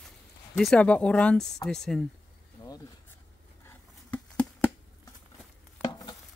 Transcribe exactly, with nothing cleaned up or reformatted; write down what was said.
Die ist aber orange, die sind. Ja, das.